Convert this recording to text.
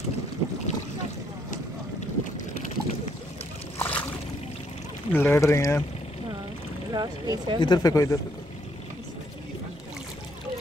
लड़ रहे हैं। हाँ, लास्ट पीस है। इधर फेंको, इधर फेंको।